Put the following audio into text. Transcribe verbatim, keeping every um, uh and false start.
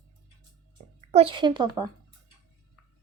Короче, всім па-па.